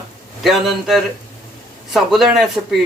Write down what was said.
त्यानंतर साबुदाण्याचं पीठ.